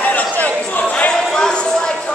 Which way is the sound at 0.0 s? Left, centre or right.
Left.